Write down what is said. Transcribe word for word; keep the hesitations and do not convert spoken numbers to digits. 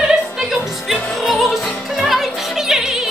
Jungs für groß und klein.